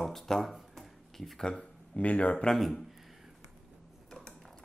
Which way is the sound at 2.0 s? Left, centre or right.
Left.